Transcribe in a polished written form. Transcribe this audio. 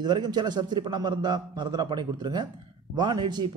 இது வரைக்கும் channel subscribe பண்ணாமல் இருந்தால் மறந்துடா பண்ணி கொடுத்துருங்க. வா நிகழ்ச்சி.